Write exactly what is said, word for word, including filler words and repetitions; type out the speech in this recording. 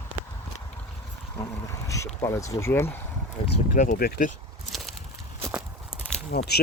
No, dobra, jeszcze palec włożyłem, jak zwykle w obiektyw. No, przy